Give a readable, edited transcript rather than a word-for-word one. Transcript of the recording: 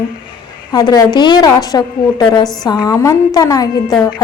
ಆದರೆ ಅದೇ ರಾಷ್ಟ್ರಕೂಟರ ಸಾಮಂತನಾಗಿದ್ದ.